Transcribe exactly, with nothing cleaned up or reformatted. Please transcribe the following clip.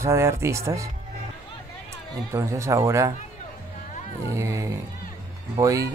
De artistas. Entonces ahora eh, voy.